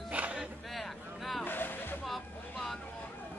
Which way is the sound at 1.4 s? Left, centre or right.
Left.